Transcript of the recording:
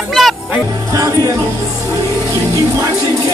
Talk to them.